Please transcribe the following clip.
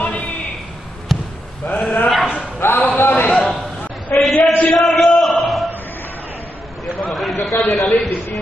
Bella! Bravo Tony! E il 10 largo! Devi giocare la lente.